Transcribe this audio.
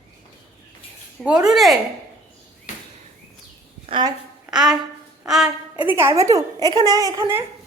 গরু রে, আয় আয় আয়, এদিকে আয় বেটু, এখানে আয়, এখানে।